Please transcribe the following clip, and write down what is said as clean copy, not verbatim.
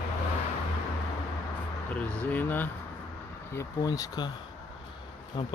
Резина японська. Там.